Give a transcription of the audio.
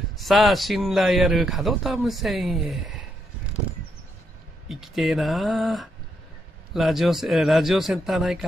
さあ、信頼ある門田無線へ。行きてえな。ラジオセンター内か。